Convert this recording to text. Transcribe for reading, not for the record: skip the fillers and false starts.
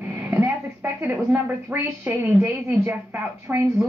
And as expected, it was number 3, Shady Daisy. Jeff Fout trains.